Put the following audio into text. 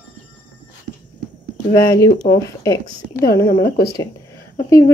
Value of x. ഇതാണ് നമ്മളെ question. അപ്പോൾ ഇവിടെ